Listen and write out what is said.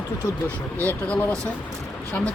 1400। এই একটা কালার আছে সামনে।